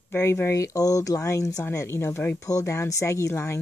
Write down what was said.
Very, very old lines on it, you know, very pulled down, saggy lines.